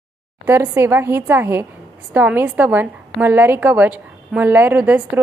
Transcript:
तर सेवा हीच आहे. स्वामी स्तवन, मल्हारी कवच, मल्हारी हृदय.